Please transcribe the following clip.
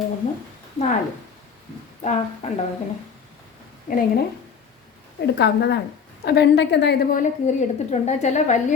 3, 4. കണ്ടോ, ഇങ്ങനെ ഇങ്ങനെ ഇങ്ങനെ എടുക്കാവുന്നതാണ്. ആ വെണ്ടയ്ക്ക ഇതുപോലെ കീറി എടുത്തിട്ടുണ്ട്. ചില വലിയ